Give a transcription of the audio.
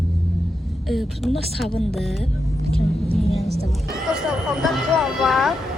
Bunlar sabundur. Bakın, yanınızda var. Dostlar, orada klon var.